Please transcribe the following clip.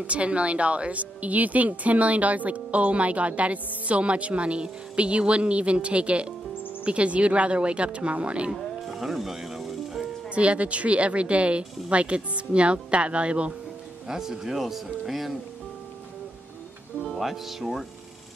$10 million. You think $10 million, like, oh my God, that is so much money. But you wouldn't even take it because you'd rather wake up tomorrow morning. 100 million, I wouldn't take it. So you have to treat every day like it's, you know, that valuable. That's the deal. Is that, man, life's short.